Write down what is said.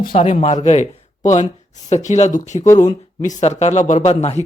सारे मार्ग आहे, पण सखीला दुःखी करून मी सरकारला बर्बाद नाही.